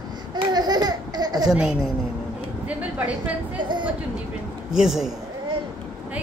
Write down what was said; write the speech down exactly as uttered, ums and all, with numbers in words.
अच्छा नहीं नहीं नहीं नहीं, जिम्बल बड़े प्रिंसेस, वो चुन्नी प्रिंसेस। ये सही है।